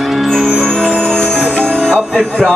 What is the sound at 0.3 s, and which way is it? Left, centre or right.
Music, centre.